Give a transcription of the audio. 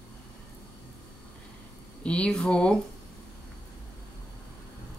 E vou